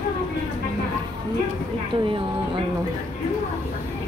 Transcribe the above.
Ito yung ano.